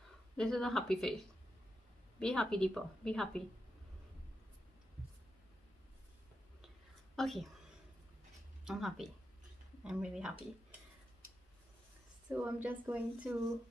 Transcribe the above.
This is a happy face. Be happy, Dheepa. Be happy. Okay. I'm happy. I'm really happy. So I'm just going to